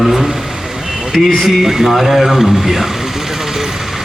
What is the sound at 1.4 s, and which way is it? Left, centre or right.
Speech, centre.